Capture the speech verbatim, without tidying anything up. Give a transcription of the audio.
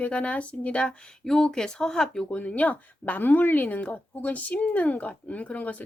괘가 나왔습니다. 요 괘 서합 요거는요, 맞물리는 것 혹은 씹는 것, 음, 그런 것을.